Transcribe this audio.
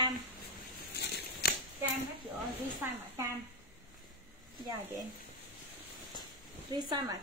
Cam các chị ơi, resize mã cam. Dài chị em. Resize mã.